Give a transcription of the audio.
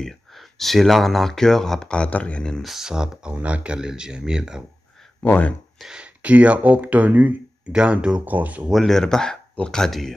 C'est l'arnaqueur عبد القادر، يعني النصاب أو ناكر للجميل أو مهم، qui a obtenu gain de cause، هو اللي ربح القضية.